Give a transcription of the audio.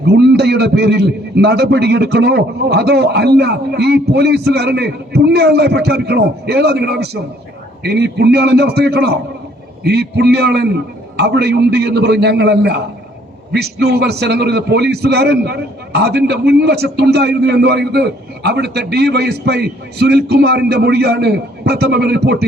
ഗുണ്ടയുടെ പേരിൽ നടപടിയെടുക്കണോ അതോ അല്ല ഈ പോലീസുകാരനെ പുണ്യാളനായി പ്രഖ്യാപിക്കണോ? ഏതാ നിങ്ങളുടെ ആവശ്യം? ഇനി പുണ്യാളന്റെ അവസ്ഥ കേൾക്കണോ? ഈ പുണ്യാളൻ അവിടെയുണ്ട് എന്ന് പറഞ്ഞ് ഞങ്ങളല്ല. വിഷ്ണു വത്സൻ എന്ന് പറയുന്ന പോലീസുകാരൻ അതിന്റെ മുൻവശത്തുണ്ടായിരുന്നു എന്ന് പറയുന്നത് അവിടുത്തെ DYSP സുനിൽകുമാറിന്റെ മൊഴിയാണ് പ്രഥമ റിപ്പോർട്ട്.